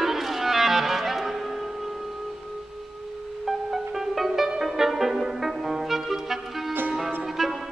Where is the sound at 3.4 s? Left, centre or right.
Centre.